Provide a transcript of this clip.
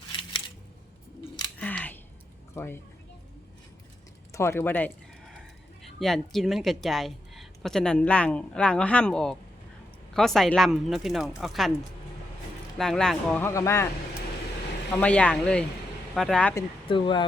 อ้าย ค่อย ทอดก็บ่ได้ ย่านกลิ่นมันกระจาย เพราะฉะนั้นล้างเอาห้ำออก เขาใส่ลำเนาะพี่น้อง เอาคั้น ล้างออก เฮาก็มา เอามาย่างเลย ปลาร้าเป็นตัว